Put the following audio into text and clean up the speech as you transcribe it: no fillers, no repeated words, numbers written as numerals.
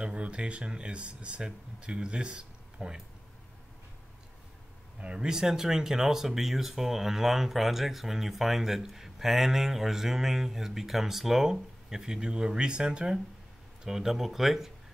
Of rotation is set to this point. Recentering can also be useful on long projects when you find that panning or zooming has become slow. If you do a recenter, so double click.